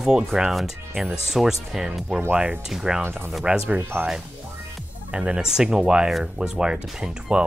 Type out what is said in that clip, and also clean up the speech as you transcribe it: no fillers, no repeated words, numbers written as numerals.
Volt ground and the source pin were wired to ground on the Raspberry Pi, and then a signal wire was wired to pin 12.